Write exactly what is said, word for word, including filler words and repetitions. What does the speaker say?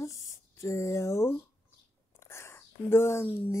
Céu do.